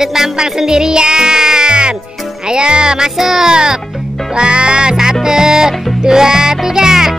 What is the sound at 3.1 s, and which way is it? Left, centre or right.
Music, centre.